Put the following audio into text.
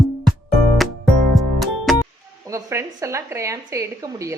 உங்கள் ஃப்ரெண்ட்ஸ் எல்லாம் கிரையான்ஸை எடுக்க முடியல.